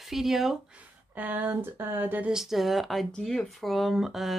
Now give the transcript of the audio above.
Video, and that is the idea from